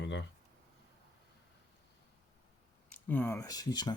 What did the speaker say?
No ale śliczne.